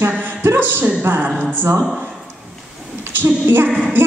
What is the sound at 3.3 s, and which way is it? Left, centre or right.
Speech, right.